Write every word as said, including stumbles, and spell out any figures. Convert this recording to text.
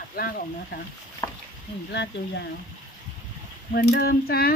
ตัดรากออกนะคะ นี่รากยาวๆ เหมือนเดิมจ้า